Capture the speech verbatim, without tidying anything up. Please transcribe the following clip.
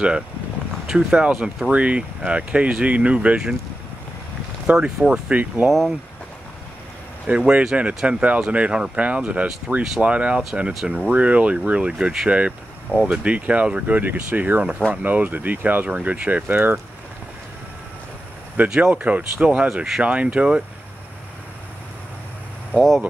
A two thousand three uh, K Z New Vision, thirty-four feet long. It weighs in at ten thousand eight hundred pounds. It has three slide outs and it's in really, really good shape. All the decals are good. You can see here on the front nose, the decals are in good shape there. The gel coat still has a shine to it. All the